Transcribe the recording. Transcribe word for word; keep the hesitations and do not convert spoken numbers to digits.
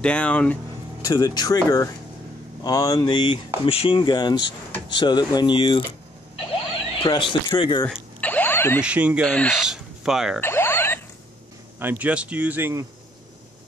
Down to the trigger on the machine guns so that when you press the trigger, the machine guns fire. I'm just using